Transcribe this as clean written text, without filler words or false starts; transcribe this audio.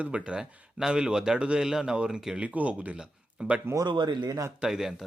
ಬಿಟ್ರೆ ನಾವಿಲ್ಲಿ ಒದ್ದಾಡೋದೇ ಇಲ್ಲ, ನಾವು ಅವ್ರನ್ನ ಕೇಳಲಿಕ್ಕೂ ಹೋಗೋದಿಲ್ಲ. But more over ಇಲ್ಲಿ ಏನಾಗ್ತಾ ಇದೆ ಅಂತ.